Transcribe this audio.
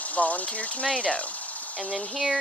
Volunteer tomato. And then here